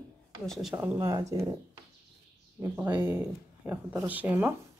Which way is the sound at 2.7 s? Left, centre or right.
Centre.